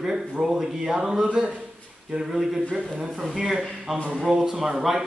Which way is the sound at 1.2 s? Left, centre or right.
Right.